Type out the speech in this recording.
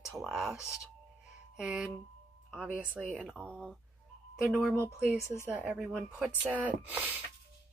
To last. And obviously in all the normal places that everyone puts it.